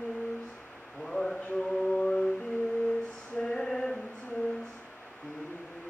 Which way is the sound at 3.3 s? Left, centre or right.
Centre.